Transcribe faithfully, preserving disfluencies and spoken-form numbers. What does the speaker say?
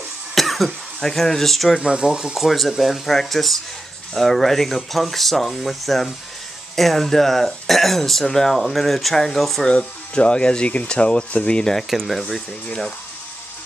I kind of destroyed my vocal cords at band practice, uh, writing a punk song with them, and uh, so now I'm gonna try and go for a jog, as you can tell with the V-neck and everything, you know.